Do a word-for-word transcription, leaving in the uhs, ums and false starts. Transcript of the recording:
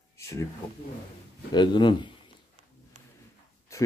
Three, four. Bedroom.